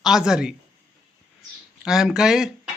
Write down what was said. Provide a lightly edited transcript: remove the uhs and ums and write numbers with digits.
आजारी. I am काय?